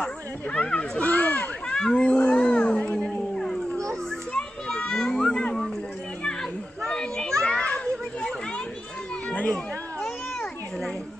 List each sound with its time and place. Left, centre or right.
0.0 s a sound: left
1.7 s speech: centre
2.1 s wild animals: left
3.3 s children playing: centre
6.8 s children playing: centre
9.3 s a sound: left